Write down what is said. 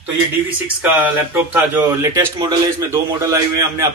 तो ये DV6 का लैपटॉप था जो लेटेस्ट मॉडल है। इसमें दो मॉडल आए हुए हैं, हमने।